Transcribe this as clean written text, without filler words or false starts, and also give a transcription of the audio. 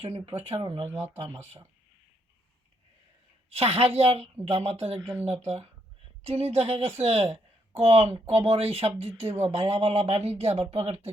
প্রচারণা না তামাশা। শাহরিয়ার জামাতের একজন নেতা, তিনি দেখা গেছে কন কবরে হিসাব দিতে বালা বালা বানিয়ে দিয়ে আবার পকেট থেকে।